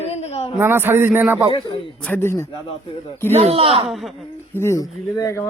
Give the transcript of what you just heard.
না না, ছাড়ি দিস না, না পাও, ছাড়ি দিস না। কি রে, কি রে?